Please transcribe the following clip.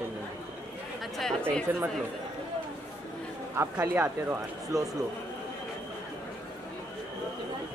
अच्छा है, आप टेंशन मत लो, आप खाली आते रहो स्लो स्लो।